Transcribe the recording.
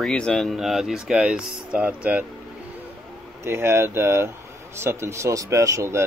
Reason, these guys thought that they had something so special that